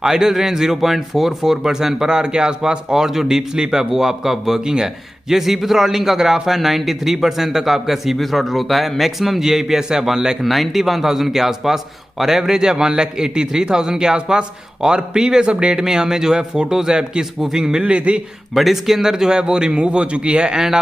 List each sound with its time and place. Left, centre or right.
0.0 s speech: centre
10.4 s speech: centre; by 15.8 s right
15.8 s speech: centre
17.8 s a man's voice: right
18.5 s a man's voice: centre; by 20.5 s right
20.5 s speech: centre